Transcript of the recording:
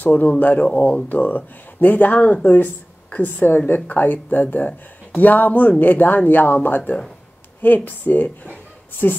Sorunları oldu? Neden hırs, kısırlık kayıtladı? Yağmur neden yağmadı? Hepsi.